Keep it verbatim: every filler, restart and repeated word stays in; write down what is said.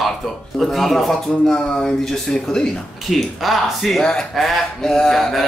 Oddio. Avrà fatto una indigestione di codeina. Chi? Ah, sì. Eh, eh, minchia, andare.